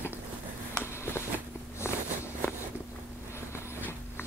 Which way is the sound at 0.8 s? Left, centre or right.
Left.